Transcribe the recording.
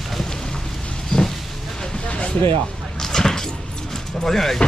这个呀。三包进来。